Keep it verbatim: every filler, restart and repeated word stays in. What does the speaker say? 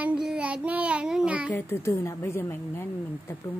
Ok, từ từ nào, bây giờ mình nghe, mình tập trung.